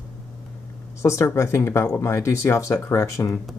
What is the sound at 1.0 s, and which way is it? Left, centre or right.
Speech, left.